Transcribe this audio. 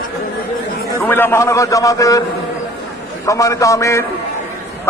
কুমিল্লা মহানগর জামাতের সম্মানিত আমির।